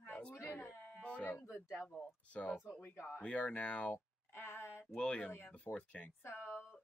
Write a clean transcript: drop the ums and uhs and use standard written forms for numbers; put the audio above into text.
That was pretty good. Bowden the devil. So that's what we got. We are now at William, the fourth king. So.